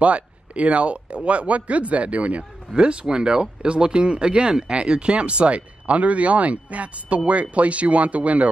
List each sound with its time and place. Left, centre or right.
0.0 s a man's voice: right
2.7 s speech: right